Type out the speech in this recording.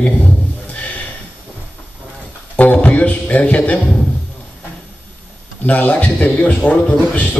Ο οποίος έρχεται να αλλάξει τελείως όλο το ρου της.